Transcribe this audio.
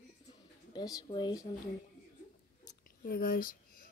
Best way something. Yeah, guys.